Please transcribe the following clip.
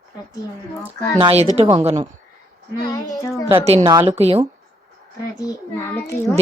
ప్రతి మోకాలు నా ఎదుట వంగును. నా ఎదుట ప్రతి నాలుకయు ప్రతి నాలుకయు.